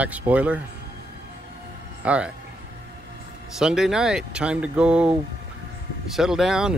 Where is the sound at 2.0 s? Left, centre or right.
Centre.